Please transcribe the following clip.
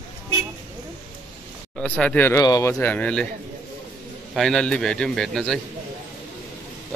र साथीहरू अब चाहिँ हामीले फाइनल्ली भेट्यौँ। भेट्न चाहिँ।